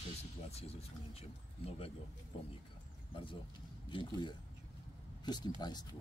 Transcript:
Tę sytuację z odsłonięciem nowego pomnika. Bardzo dziękuję wszystkim Państwu.